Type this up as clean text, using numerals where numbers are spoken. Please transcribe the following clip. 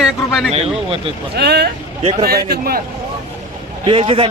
एक रुपया नाही कमी. एक रुपया नाही. PhD झाली.